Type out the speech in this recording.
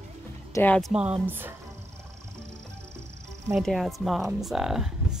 My dad's mom's